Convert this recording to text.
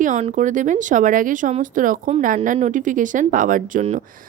On করে দেবেন সবার আগে সমস্ত রকম রান্নার নোটিফিকেশান পাওয়ার জন্য।